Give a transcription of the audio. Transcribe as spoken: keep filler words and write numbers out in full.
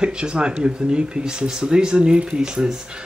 Pictures might be of the new pieces. So these are new pieces.